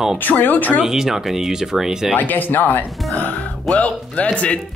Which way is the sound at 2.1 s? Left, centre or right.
Left.